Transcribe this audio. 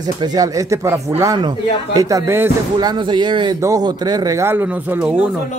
Especial, este para fulano. Y tal vez ese fulano se lleve 2 o 3 regalos, no solo uno.